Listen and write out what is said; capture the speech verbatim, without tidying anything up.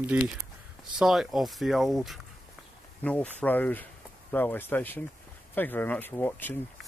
The site of the old North Road railway station. Thank you very much for watching.